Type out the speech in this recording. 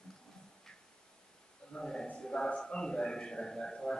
A navigáció válasz annyira erős a repertoár.